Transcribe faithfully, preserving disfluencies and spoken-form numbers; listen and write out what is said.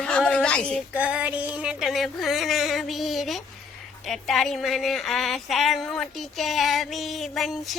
ગાય છે. કરીને તને ભણાવી રે, તો તારી મને આશા નહોતી કે આવી બનશે.